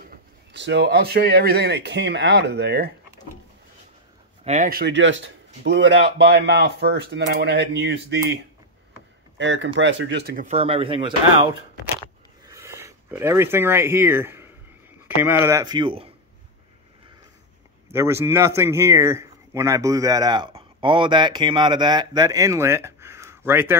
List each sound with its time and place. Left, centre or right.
0.5 s speech: right
4.5 s speech: right
9.4 s speech: right
10.5 s speech: right
12.4 s a sound: centre
15.4 s speech: centre
17.9 s speech: centre